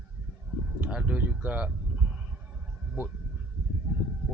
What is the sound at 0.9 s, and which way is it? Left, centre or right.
Speech, centre.